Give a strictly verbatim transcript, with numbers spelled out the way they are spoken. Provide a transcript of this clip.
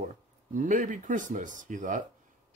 Maybe Christmas, he thought.